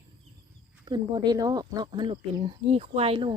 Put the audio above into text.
เพิ่นบ่ได้ลอกเนาะมันหลบเป็นนี่ควายลง